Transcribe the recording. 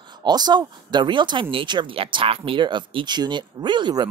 Also, the real-time nature of the attack meter of each unit really